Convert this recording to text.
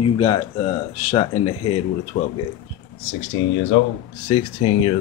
You got shot in the head with a 12 gauge. 16 years old. 16 years.